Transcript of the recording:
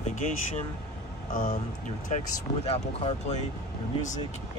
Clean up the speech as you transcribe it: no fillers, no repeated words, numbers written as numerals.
Navigation, your text with Apple CarPlay, your music.